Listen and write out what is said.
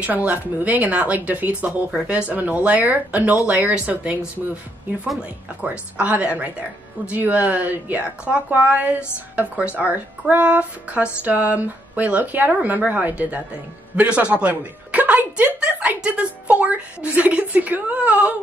On the left moving, and that like defeats the whole purpose of a null layer. A null layer is so things move uniformly, of course. I'll have it end right there. We'll do a, yeah, clockwise. Of course, our graph, custom. Wait, low-key, I don't remember how I did that thing. Video starts, stop playing with me. I did this 4 seconds ago.